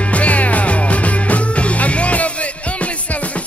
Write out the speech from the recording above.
Now, I'm one of the only.